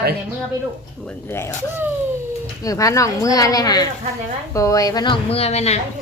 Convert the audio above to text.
เมื่อไปลูก เบิ่งเอื้อยวะ เออพาน้องเมื่อเลยฮะ คันไหนไหม โกยพาน้องเมื่อไหมนะ